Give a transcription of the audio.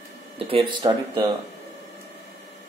That we have studied the